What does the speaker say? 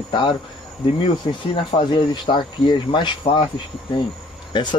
Demilson, ensina a fazer as estacas aqui, as mais fáceis que tem. Essa